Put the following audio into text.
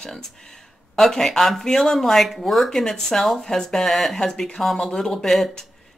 Okay, I'm feeling like work in itself has become a little bit